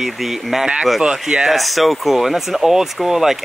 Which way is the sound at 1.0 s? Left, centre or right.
Right.